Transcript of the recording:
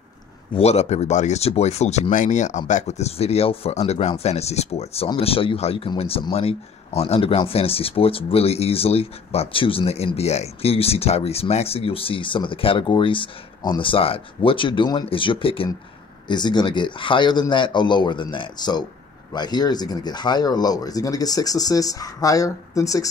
What up, everybody? It's your boy Fujimania. I'm back with this video for Underground Fantasy Sports. So I'm going to show you how you can win some money on Underground Fantasy Sports really easily by choosing the NBA. Here you see Tyrese Maxey. You'll see some of the categories on the side. What you're doing is you're picking, is it going to get higher than that or lower than that? So right here, is it going to get higher or lower? Is it going to get 6 assists, higher than 6